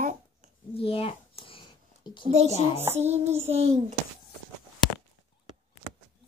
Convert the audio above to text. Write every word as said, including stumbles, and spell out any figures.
Yeah. They can't see anything.